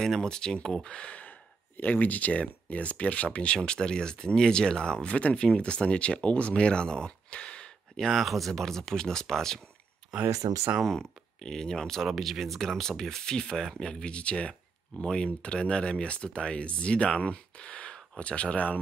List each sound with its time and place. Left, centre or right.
0.0 s speech: centre
1.8 s speech: left
7.9 s speech: centre
10.8 s speech: centre
12.0 s speech: centre; by 18.8 s left